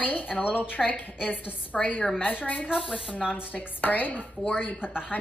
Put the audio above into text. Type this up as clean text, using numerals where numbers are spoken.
And a little trick is to spray your measuring cup with some nonstick spray before you put the honey.